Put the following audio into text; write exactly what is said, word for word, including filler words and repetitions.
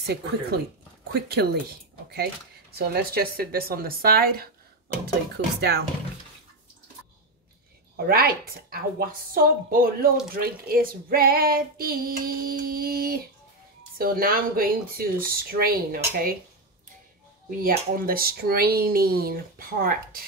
Say quickly, quickly, okay? So let's just sit this on the side until it cools down. All right, our sobolo drink is ready. So now I'm going to strain, okay? We are on the straining part.